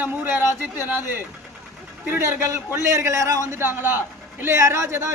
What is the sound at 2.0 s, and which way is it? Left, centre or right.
A man's voice, right.